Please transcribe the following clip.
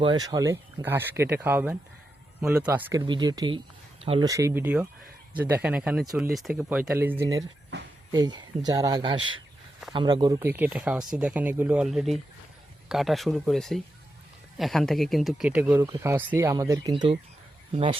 বয়স হলে ঘাস কেটে খাওয়াবেন। মূলত আজকের ভিডিওটি হলো সেই ভিডিও যে দেখেন এখানে 40 থেকে 45 দিনের এই যারা ঘাস আমরা গরুকে কেটে খাওয়াচ্ছি। দেখেন এগুলো অলরেডি কাটা শুরু করেছি, এখান থেকে কিন্তু কেটে গরুকে খাওয়াচ্ছি। আমাদের কিন্তু।